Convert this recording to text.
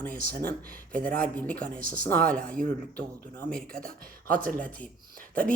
Anayasanın, Federal Birlik Anayasası'nın hala yürürlükte olduğunu Amerika'da hatırlatayım. Tabii.